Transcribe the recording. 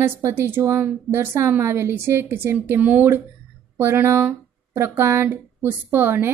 વનસ્પતિ જોવા દર્શાવવામાં આવેલી છે કે જેમ કે મૂળ, પર્ણ, પ્રકાંડ, પુષ્પ અને.